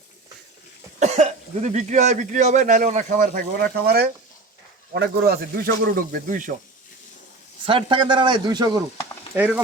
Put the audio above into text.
যদি বিক্রি হয় বিক্রি হবে, নাহলে ওনার খামারে থাকবে। ওনার খামারে অনেক গরু আছে, 200 গরু ঢুকবে, 200 ষাট থাকেন তারা নাই, 200 গরু এইরকম।